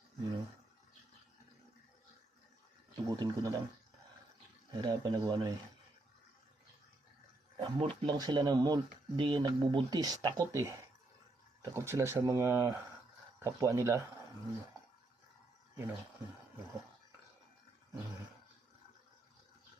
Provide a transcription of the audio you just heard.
You know. Tugutin ko na lang. Hirapan ako ano eh. Molt lang sila ng molt. Di nagbubuntis. Takot eh. Takot sila sa mga kapwa nila. You know.